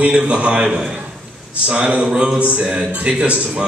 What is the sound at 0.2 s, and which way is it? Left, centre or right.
Speech, right.